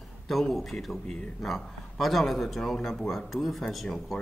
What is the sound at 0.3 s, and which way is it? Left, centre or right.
A man's voice, centre.